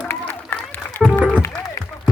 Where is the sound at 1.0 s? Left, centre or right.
Centre.